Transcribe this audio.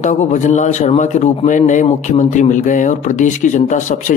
जनता को भजनलाल शर्मा के रूप में नए मुख्यमंत्री मिल गए हैं और प्रदेश की जनता सबसे।